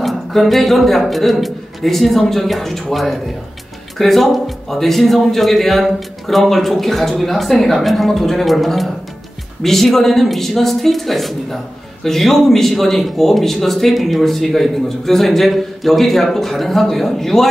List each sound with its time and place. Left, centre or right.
0.0 s speech: centre